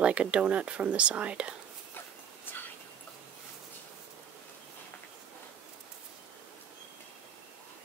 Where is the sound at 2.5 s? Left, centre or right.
Left.